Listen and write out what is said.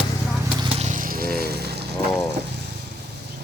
นี่โอ้